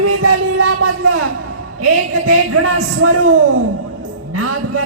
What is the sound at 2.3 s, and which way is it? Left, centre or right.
Music, right.